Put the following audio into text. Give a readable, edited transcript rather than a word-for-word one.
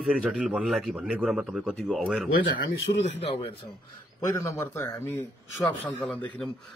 फेरि जटिल बन्ला कि भन्ने कुरामा तपाईँ कतिको अवेर? होइन, हामी सुरुदेखि नै अवेर छौँ। पहिलो नम्बर त हामी स्वाब सङ्कलनदेखि नै।